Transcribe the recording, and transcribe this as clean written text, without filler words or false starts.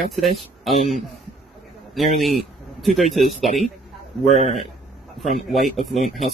To this, nearly two-thirds of the study were from white affluent households.